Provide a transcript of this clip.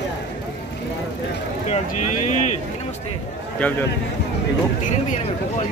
जी। नमस्ते। क्या हाल चाल? ठीक हो?